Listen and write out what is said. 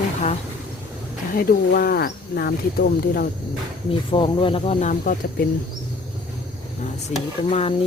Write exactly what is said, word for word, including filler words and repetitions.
นะคะ จะให้ดูว่าน้ำที่ต้มที่เรา มีฟองด้วยแล้วก็น้ำก็จะเป็น สีประมาณนี้